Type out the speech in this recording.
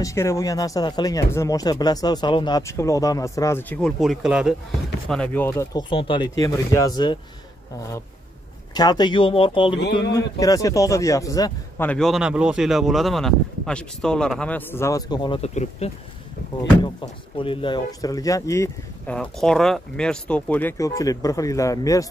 Kerak bo'lgan narsalar qilingan. Bizni mashina bilasizlar, salondan olib chiqib odamlar сразу чехол полик qiladi. Mana bu yoqda 90 talik temir gazi, kaltagi yo'qmi, orqa oldi butunmi? Краска toza deyapsiz a? Mana bu yoqdan ham bilib olsanglar bo'ladi. Mana shu pistonlari hammasi заводской holatda turibdi. Xo'p, bu yoqqa spoilerlar yopishtirilgan и qora Mers to'p qo'yilgan. Ko'pchilik bir xillar Mers.